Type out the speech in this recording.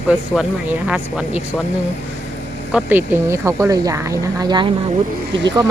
เปิดสวนใหม่นะคะ สวนอีกสวนหนึ่ง ก็ติดอย่างนี้เขาก็เลยย้ายนะคะ ย้ายมาวุฒิก็